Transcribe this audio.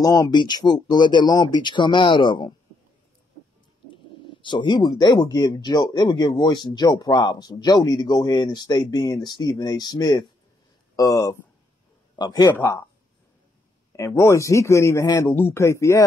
Long Beach food. Don't let that Long Beach come out of him. So they would give Royce and Joe problems. So Joe need to go ahead and stay being the Stephen A. Smith of hip hop. And Royce, he couldn't even handle Lupe Fiasco.